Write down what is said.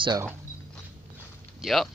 So. Yep.